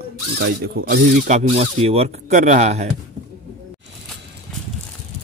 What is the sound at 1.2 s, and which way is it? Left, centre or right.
Speech, right.